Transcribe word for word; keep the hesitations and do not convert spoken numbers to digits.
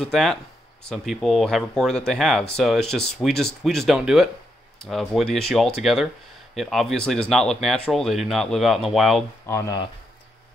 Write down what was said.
With that. Some people have reported that they have. So it's just, we just, we just don't do it. Uh, avoid the issue altogether. It obviously does not look natural. They do not live out in the wild on a